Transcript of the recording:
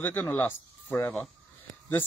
They're going to last forever. This